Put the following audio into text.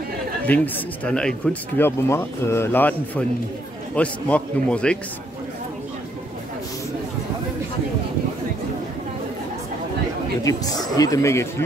Links ist dann ein Kunstgewerbeladen von Ostmarkt Nummer 6. Hier gibt es jede Menge.